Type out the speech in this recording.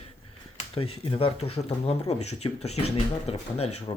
Той інвертор, що там нам робить, що точніше не інвертор, а панель що робить.